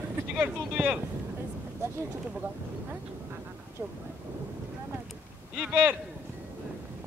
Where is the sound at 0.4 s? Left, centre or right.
Right.